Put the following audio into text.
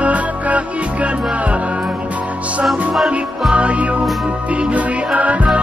Kahigalaan sa malipayong Pinoy.